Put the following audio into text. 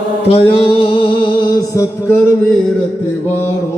तया सत्कर्मी रती.